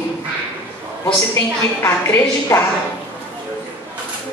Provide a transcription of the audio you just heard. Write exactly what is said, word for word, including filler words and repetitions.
Você tem que acreditar.